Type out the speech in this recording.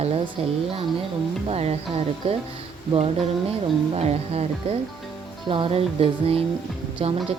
Colours எல்லாமே ரொம்ப அழகாக இருக்குது. பார்டருமே ரொம்ப அழகாக இருக்குது. Floral design, geometric.